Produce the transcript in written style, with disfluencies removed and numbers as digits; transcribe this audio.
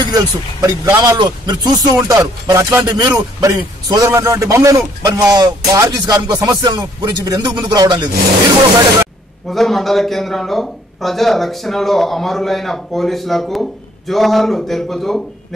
తెలుసు. మరి గ్రామాల్లో మీరు చూస్తూ ఉంటారు. మరి అట్లాంటి మీరు మరి సోదరులైనటువంటి మమ్మలను మరి మా ఆర్టీసీ కార్మికుల సమస్యలను గురించి మీరు ఎందుకు ముందుకు రావడం లేదు? మీరు కూడా బయట ముదల్ మండల కేంద్రంలో ప్రజా రక్షణలో అమరులైన పోలీసులకు జోహార్లు తెలుపుతూ.